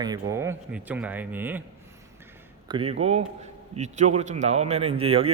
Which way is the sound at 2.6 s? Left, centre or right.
Centre.